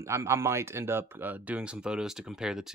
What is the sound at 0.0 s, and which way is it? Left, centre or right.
Speech, centre.